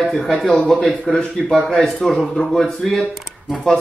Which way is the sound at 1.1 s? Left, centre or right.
Left.